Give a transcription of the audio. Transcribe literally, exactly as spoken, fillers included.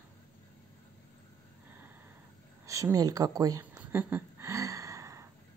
Шмель какой.